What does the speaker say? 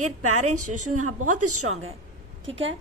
Parents issue यहाँ बहुत strong है, ठीक है।